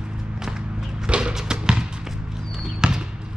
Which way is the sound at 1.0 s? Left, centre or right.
Right.